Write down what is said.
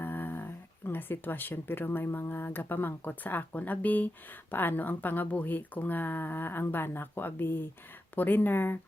Nga sitwasyon, pero may mga gapamangkot sa akon abi paano ang pangabuhi ko nga ang bana ko abi foreigner.